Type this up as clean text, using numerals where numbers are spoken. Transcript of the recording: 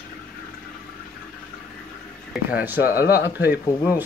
Okay, so a lot of people will